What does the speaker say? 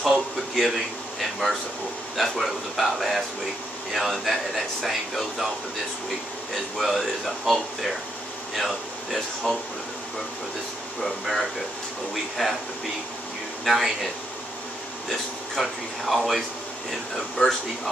Hope, forgiving, and merciful. That's what it was about last week. You know, and that same goes on for this week as well. There's a hope there. You know, there's hope for America, but we have to be united. This country always, in adversity,